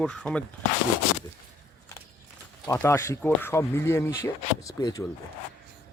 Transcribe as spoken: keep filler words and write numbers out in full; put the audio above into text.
সমেত স্প্রে চলবে, পাতা শিকড় সব মিলিয়ে মিশিয়ে স্প্রে চলবে।